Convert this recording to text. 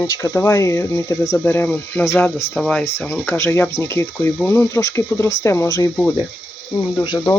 Давай ми тебе заберемо назад, оставайся. Він каже, я б з Нікіткою був. Ну, трошки подросте, може, і буде. Він дуже добрий.